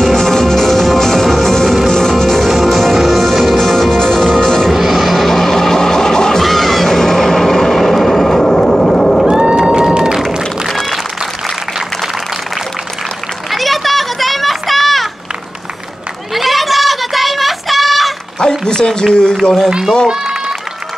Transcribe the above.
はい、2014年の。